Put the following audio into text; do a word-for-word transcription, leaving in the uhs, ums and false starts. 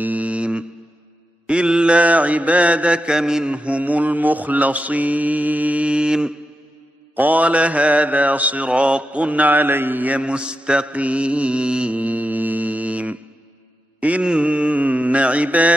إلا عبادك منهم المخلصين. قال هذا صراط علي مستقيم. إن عبادي.